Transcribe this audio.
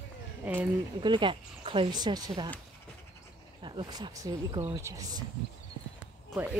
I'm going to get closer to that. That looks absolutely gorgeous. But